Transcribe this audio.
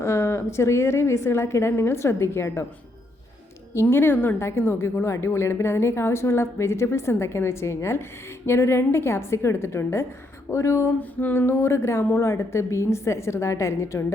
ചെറിയ ചെറിയ പീസുകളാക്കി ഇടാൻ നിങ്ങൾ ശ്രദ്ധിക്കുക കേട്ടോ. ഇങ്ങനെ ഒന്ന് ഉണ്ടാക്കി നോക്കിക്കോളൂ, അടിപൊളിയാണ്. പിന്നെ അതിനേക്ക് ആവശ്യമുള്ള വെജിറ്റബിൾസ് എന്തൊക്കെയാണെന്ന് വെച്ച് കഴിഞ്ഞാൽ ഞാനൊരു 2 ക്യാപ്സിക്കം എടുത്തിട്ടുണ്ട്. ഒരു 100 ഗ്രാമോളം അടുത്ത് ബീൻസ് ചെറുതായിട്ട് അരിഞ്ഞിട്ടുണ്ട്.